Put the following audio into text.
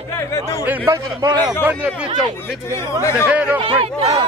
And make it tomorrow, run that bitch over, nigga. The head up break.